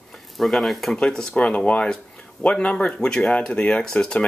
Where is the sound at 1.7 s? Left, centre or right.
Left.